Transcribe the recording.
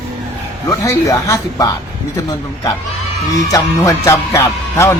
ลดให้เหลือ 50 บาท มีจำนวนจำกัด มีจำนวนจำกัดถ้าวัน